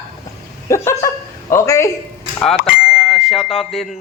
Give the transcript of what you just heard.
Okay. At shout out din.